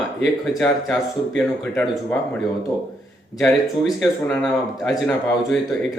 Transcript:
1400 રૂપિયાનો ઘટાડો જોવા મળ્યો હતો. જ્યારે 24 કેરેટ સોનાના આજના ભાવ જોઈએ તો 1